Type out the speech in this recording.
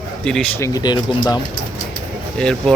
30 ringgit এরকম দাম। এরপর।